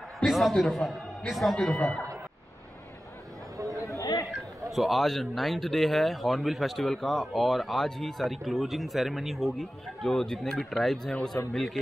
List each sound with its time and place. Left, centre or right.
0.3 s speech: centre
3.8 s a sound: left
4.6 s speech: centre